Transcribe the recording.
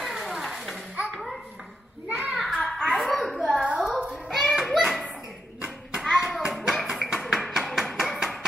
Now I will go and whisk. I will whisk and whisk.